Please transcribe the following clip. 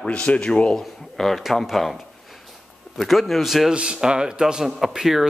Residual compound. The good news is it doesn't appear